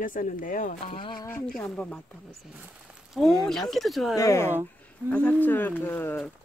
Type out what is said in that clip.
썼는데요. 아. 향기 한번 맡아보세요. 네, 오, 향기도 좋아요. 네. 마삭줄 그.